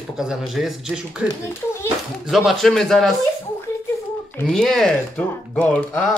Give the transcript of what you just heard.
Pokazane, że jest gdzieś ukryty. Nie, tu jest ukryty. Zobaczymy zaraz. Tu jest ukryty złoty. Nie, tu gold. A,